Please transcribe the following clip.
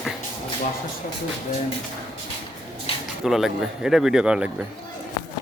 তোলা লাগবে, এটা ভিডিও করা লাগবে।